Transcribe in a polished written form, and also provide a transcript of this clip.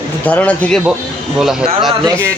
ধারণা থেকে বলা হয়। ধারণা থেকে।